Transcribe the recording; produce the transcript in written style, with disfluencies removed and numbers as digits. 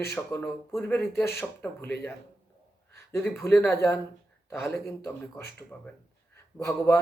সকনো পূর্বের ইতিহাস সবটা ভুলে যান। যদি ভুলে না যান তাহলে কিন্তু আপনি কষ্ট পাবেন। ভগবান।